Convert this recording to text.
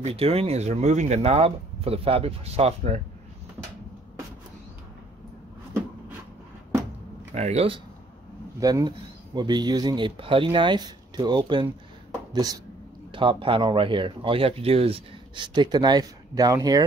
We'll be doing is removing the knob for the fabric softener. There it goes. Then we'll be using a putty knife to open this top panel right here. All you have to do is stick the knife down here.